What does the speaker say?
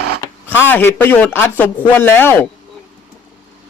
ข้าเห็นประโยชน์อันสมควรแล้ว